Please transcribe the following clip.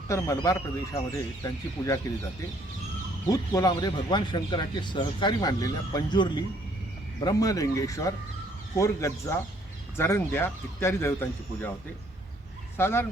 उत्तर मलबार प्रदेशामध्ये त्यांची पूजा केली जाते. भूतकोलामध्ये भगवान शंकराचे सहकारी मानलेल्या पंजुर्ली, ब्रह्मलिंगेश्वर, कोरगज्जा, जरंद्या इत्यादी देवतांची पूजा होते. साधारण.